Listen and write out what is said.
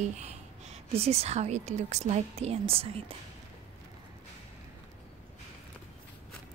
This is how it looks like the inside.